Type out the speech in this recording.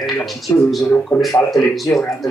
gli occhi chiusi, no? Come fa la televisione. La